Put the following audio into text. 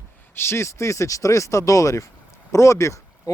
6300 доларів. Пробіг.